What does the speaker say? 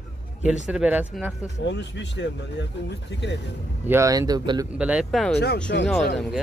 Kelishtirib berasizmi naqd bo'lsa? 65 deyapman yoki o'zi tekin aytyapman. Yo, endi bilyapman, tushungan odamga.